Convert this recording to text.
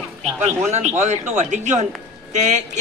પણ હોનાનો ભાવ એટલો વધી ગયો ને તે.